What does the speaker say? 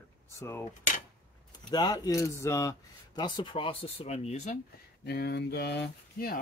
So that's the process that I'm using, and yeah.